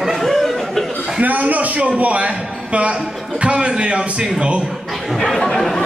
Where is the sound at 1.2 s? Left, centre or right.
Right.